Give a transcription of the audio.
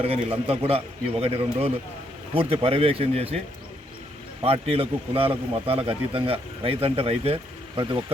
కానీ వీళ్ళంతా కూడా ఈ 1-2 రోజులు పూర్తి పర్యవేక్షణ చేసి పార్టీలకు, కులాలకు, మతాలకు అతీతంగా రైతు అంటే రైతే, ప్రతి ఒక్క.